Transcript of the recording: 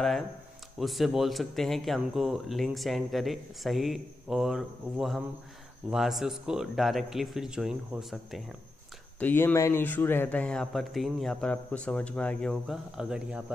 रहा है उससे बोल सकते हैं कि हमको लिंक सेंड करे सही, और वो हम वहाँ से उसको डायरेक्टली फिर ज्वाइन हो सकते हैं। तो ये मेन इशू रहता है यहाँ पर तीन, यहाँ पर आपको समझ में आ गया होगा। अगर यहाँ पर।